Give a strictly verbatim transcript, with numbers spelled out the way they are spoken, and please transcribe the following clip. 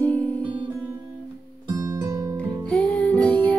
In a